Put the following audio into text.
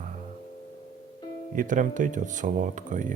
І тремтить от солодкої.